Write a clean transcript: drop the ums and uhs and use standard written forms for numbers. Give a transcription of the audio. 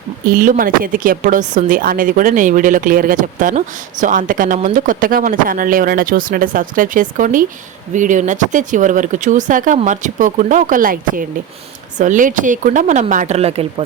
ఇల్లు మన చేతికి ఎప్పుడు వస్తుంది అనేది కూడా నేను ఈ వీడియోలో క్లియర్గా చెప్తాను. సో అంతకన్నా ముందు కొత్తగా మన ఛానల్ని ఎవరైనా చూస్తున్నట్టే సబ్స్క్రైబ్ చేసుకోండి. వీడియో నచ్చితే చివరి వరకు చూసాక మర్చిపోకుండా ఒక లైక్ చేయండి. సో లేట్ చేయకుండా మనం మ్యాటర్లోకి వెళ్ళిపోదాం.